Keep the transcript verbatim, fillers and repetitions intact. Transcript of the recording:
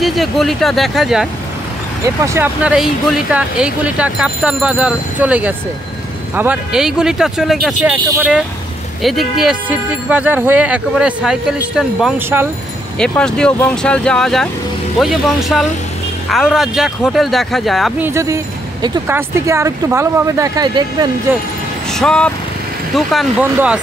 যে গলিটা দেখা যায় এপাশে আপনার এই গলিটা, এই গলিটা কাপ্তান বাজার চলে গেছে। আবার এই গলিটা চলে গেছে একেবারে এদিক দিয়ে সিদ্দিক বাজার হয়ে একেবারে সাইকেল স্ট্যান্ড বংশাল, এপাশ দিয়েও বংশাল যাওয়া যায়। ওই যে বংশাল আল রাজ্জাক হোটেল দেখা যায়। আপনি যদি একটু কাছ থেকে আর একটু ভালোভাবে দেখায় দেখবেন যে সব দোকান বন্ধ আছে।